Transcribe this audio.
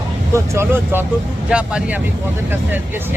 তো চলো, যতদূর যা পারি আমি তোমাদের কাছে আজকে।